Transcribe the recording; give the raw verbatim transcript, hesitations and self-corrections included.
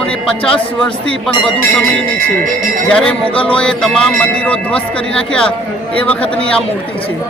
પચાસ વર્ષથી પણ વધુ સમયની છે. જ્યારે મોગલોએ તમામ મંદિરો ધ્વસ્ત કરી નાખ્યા એ વખતની આ મૂર્તિ છે.